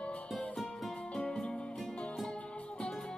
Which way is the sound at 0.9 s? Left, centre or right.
Centre.